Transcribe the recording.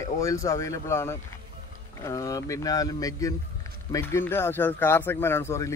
Oils available ആണ്. പിന്നെ മെഗിന്റെ, പക്ഷേ അത് കാർ സെഗ്മെന്റ് ആണ്, സോറി.